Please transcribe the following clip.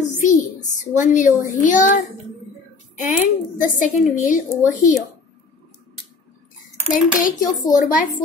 Wheels. One wheel over here and the second wheel over here. Then take your 4x4.